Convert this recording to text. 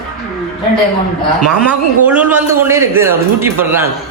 ரெண்டே கொண்டா. மாமாக்கும் கோலூல் வந்து கொண்டே இருக்குது. நான் ஊட்டி படுறான்.